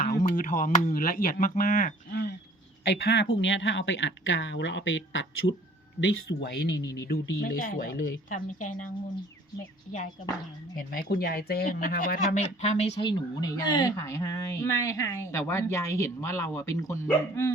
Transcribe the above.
าวมือทอมือละเอียดมาก อืม ๆ ไอ้ผ้าพวกเนี้ย ถ้าเอาไปอัดกาวแล้วเอาไปตัดชุดได้สวยนี่นี่นี่ดูดีเลยสวยเลย ถ้าไม่ใช่นางมุนไม่ยายก็ไม่ให้นะ เห็นไหมคุณยายแจ้งนะคะ ว่าถ้าไม่ใช่หนูเนี่ยยายไม่ขายให้ ไม่ให้ แต่ว่ายายเห็นว่าเราอ่ะเป็นคน อืม